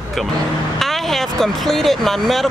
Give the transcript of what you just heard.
I have completed my medical.